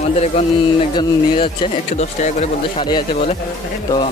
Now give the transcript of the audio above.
আমাদের এখন একজন নিয়ে যাচ্ছে 110 টাকা করে, বলতে শাড়ি আছে বলে। তো।